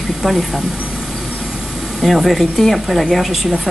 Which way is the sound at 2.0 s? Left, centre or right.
Centre.